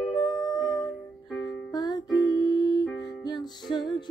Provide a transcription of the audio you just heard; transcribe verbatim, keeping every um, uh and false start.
pagi yang sejuk.